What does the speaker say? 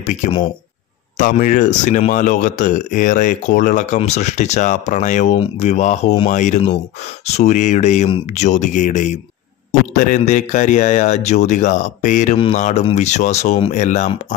പ്പിക്കുമോ? Tamil cinema ലോകത്ത് ഏറെ കോളിളക്കം സൃഷ്ടിച്ച പ്രണയവും വിവാഹവുമായിരുന്നു സൂര്യയുടെയും ജ്യോതികയുടെയും. ഉത്തരേന്ത്യക്കാരിയായ ജ്യോതിക പേരും നാടും വിശ്വാസവും എല്ലാം.